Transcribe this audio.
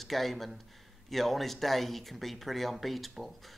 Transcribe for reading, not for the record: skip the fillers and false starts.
Game, and on his day he can be pretty unbeatable.